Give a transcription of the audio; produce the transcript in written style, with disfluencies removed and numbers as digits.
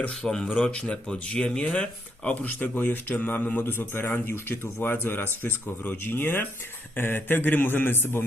Pierwszą Mroczne Podziemie. A oprócz tego jeszcze mamy Modus Operandi u szczytu władzy oraz Wszystko w rodzinie. Te gry możemy ze sobą